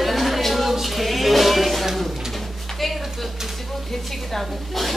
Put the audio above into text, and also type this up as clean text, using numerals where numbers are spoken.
생으로도 드시고 데치기도 하고.